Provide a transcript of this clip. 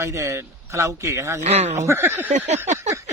แต่คาราโอเกะฮะ อ้าว